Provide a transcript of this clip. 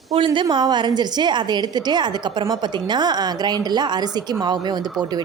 உளுந்து மாவு அரைஞ்சிருச்சு. அதை எடுத்துகிட்டு அதுக்கப்புறமா பார்த்திங்கன்னா கிரைண்டரில் அரிசிக்கு மாவுமே வந்து போட்டு.